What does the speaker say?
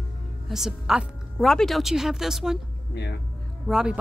Robbie, don't you have this one? Yeah. Robbie